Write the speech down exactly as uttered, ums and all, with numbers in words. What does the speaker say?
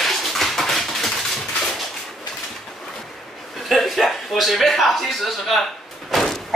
我随便他，先试试看。